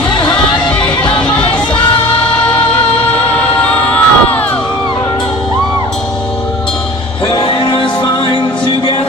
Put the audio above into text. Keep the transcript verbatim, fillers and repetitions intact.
Let us find together.